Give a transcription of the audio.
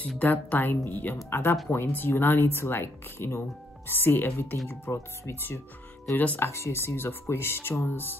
That time, at that point, you now need to, like, you know, say everything you brought with you. They'll just ask you a series of questions.